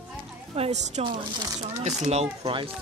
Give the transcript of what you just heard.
Where is John? Does John It's low price.